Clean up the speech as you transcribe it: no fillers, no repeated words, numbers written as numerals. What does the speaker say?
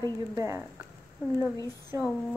You're back. I love you so much.